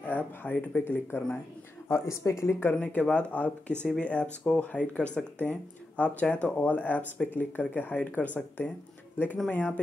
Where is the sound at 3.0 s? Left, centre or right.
Centre.